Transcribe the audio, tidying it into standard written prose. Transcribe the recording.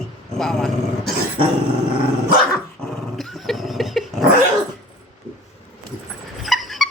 বাবা।